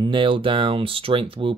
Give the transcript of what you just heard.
Nail down, strength,